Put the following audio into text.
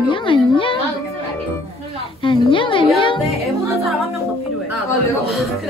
안녕, 안녕. 안녕, 안녕. 애 보는 사람 한 명 더 필요해. 나 내가.